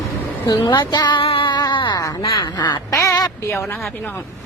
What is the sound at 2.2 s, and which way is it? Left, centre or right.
Speech, left.